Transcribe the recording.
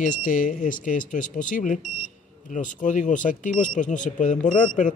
Es que esto es posible. Los códigos activos pues no se pueden borrar, pero